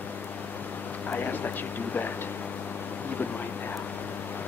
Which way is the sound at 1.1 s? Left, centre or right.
Left.